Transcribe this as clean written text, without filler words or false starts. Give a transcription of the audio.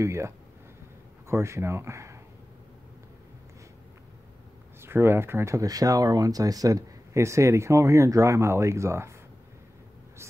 You? Of course you don't. It's true, after I took a shower once, I said, "Hey, Sadie, come over here and dry my legs off."